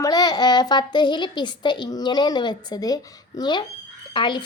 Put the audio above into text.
നമ്മൾ ഫത്ഹിൽ പിസ്ത ഇങ്ങനെയാണ് വെച്ചത്. ഇനി അലിഫ്.